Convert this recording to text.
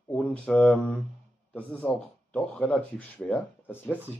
Und das ist auch doch relativ schwer. Es lässt sich